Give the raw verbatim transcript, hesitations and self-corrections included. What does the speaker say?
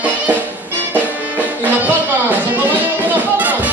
Y las palmas, acompañamos con las palmas.